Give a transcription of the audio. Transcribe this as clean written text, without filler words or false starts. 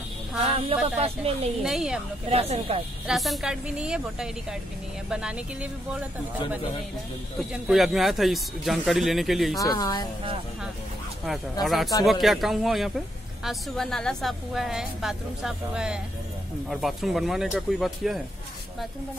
हाँ, हम लोग के पास में नहीं है। हम लोग के ration card. Ration card भी नहीं है, voter ID card भी नहीं है। बनाने के लिए भी बोला था, अभी तक बने नहीं रहा। तो कोई आदमी आया था इस जानकारी लेने के लिए? ये सब हाँ, आया था। और आज सुबह क्या काम हुआ यहाँ पे? आज सुबह नाला साफ हुआ है, बाथरूम साफ हुआ है। और बाथरूम बनवाने का कोई बात किया है? बाथरूम।